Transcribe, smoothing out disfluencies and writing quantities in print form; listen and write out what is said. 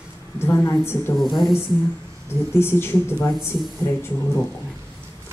12 вересня 2023 року.